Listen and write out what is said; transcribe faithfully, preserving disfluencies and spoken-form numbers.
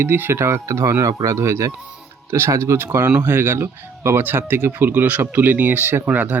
দিই, সেটাও একটা ধরনের অপরাধ হয়ে যায়। তো সাজগোজ করানো হয়ে গেল। বাবা ছাদ থেকে ফুলগুলো সব তুলে নিয়ে এসছে। এখন রাধা।